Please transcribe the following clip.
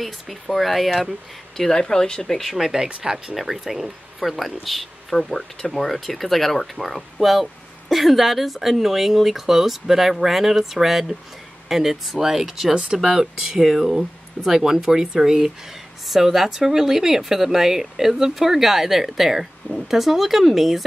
Before I do that, I probably should make sure my bag's packed and everything for lunch for work tomorrow too, because I gotta work tomorrow. Well, that is annoyingly close, but I ran out of thread and it's like just about 2. It's like 1:43. So that's where we're leaving it for the night. Is the poor guy there. Doesn't it look amazing?